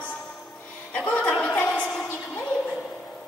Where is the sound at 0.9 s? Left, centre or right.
Centre.